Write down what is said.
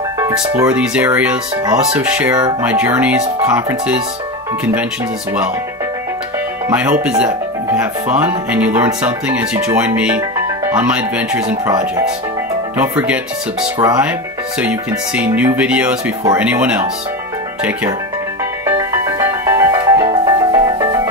Explore these areas. I also share my journeys, conferences, and conventions as well. My hope is that you have fun and you learn something as you join me on my adventures and projects. Don't forget to subscribe so you can see new videos before anyone else. Take care.